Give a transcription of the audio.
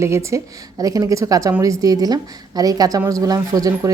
লেগেছে। আর এখানে কিছু কাঁচামরিচ দিয়ে দিলাম। আর এই কাঁচামরিচগুলো আমি ফ্রোজেন করে